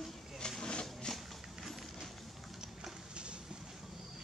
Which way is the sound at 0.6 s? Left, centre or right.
Centre.